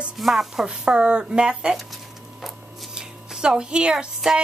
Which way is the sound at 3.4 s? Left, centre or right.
Centre.